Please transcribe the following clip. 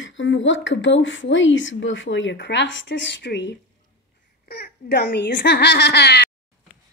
Look both ways before you cross the street. Dummies.